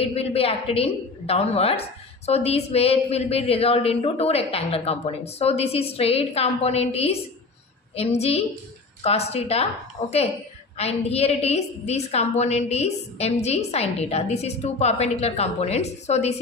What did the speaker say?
It will be acted in downwards. So this weight will be resolved into two rectangular components. So this is straight component is mg cos theta, okay, and here it is, this component is mg sin theta. This is two perpendicular components. So this